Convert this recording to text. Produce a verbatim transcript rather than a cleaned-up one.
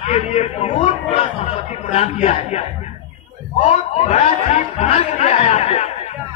के लिए बहुत बड़ा संपत्ति प्रदान किया है, बहुत बड़ा चीज बना के दिया है आपको।